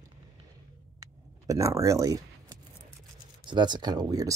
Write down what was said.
But not really. So that's a kind of a weird